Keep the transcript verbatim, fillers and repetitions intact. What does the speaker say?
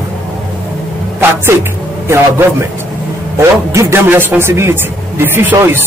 Partake in our government or give them responsibility, the future is.